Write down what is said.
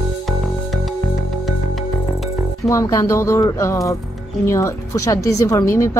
Mua më ka ndodhur një fushatë dezinformimi.